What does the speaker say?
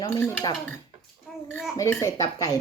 เนาะไม่มีตับ ไม่ได้ใส่ตับไก่